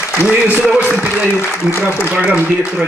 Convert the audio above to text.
Ну и с удовольствием передаю микрофон программному директору.